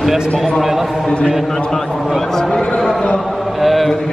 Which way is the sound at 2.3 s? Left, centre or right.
Centre.